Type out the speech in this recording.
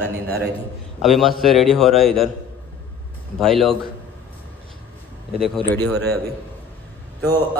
नींद आ रही थी। अभी मस्त रेडी हो रहा है इधर भाई लोग, ये देखो रेडी हो रहे हैं अभी। तो।